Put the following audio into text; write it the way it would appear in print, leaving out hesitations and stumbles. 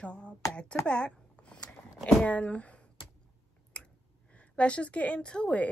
Y'all, back to back, and let's just get into it.